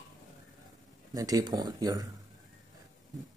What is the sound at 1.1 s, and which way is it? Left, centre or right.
Speech, centre.